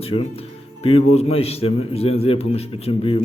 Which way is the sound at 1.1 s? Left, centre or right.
Left.